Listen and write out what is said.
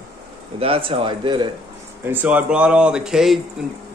But that's how I did it. And so I brought all the cage.